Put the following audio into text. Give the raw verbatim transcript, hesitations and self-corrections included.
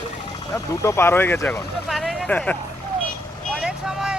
দুটো পার হয়ে গেছে এখন। পার হয়ে গেছে। অনেক সময়।